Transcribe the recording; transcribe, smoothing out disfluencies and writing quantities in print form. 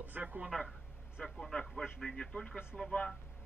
В законах важны не только слова.